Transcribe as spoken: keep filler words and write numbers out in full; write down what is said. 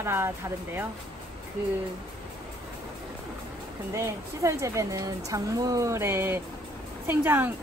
따라 다른데요. 그 근데 시설 재배는 작물의 생장.